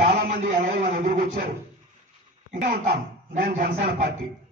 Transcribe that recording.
చాలా మంది ఎలవలు నా దగ్గరకు వచ్చారు. ఇంకా ఉంటాను నేను జనసేన పార్టీ.